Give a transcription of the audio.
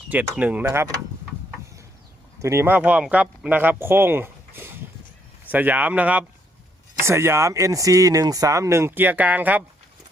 71 นะครับ ตัวนี้มาพร้อมกับนะครับโค้ง สยามนะครับ สยาม NC 131 เกียร์กลางครับ